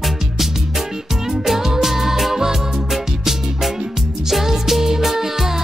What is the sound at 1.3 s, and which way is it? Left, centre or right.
Music, centre.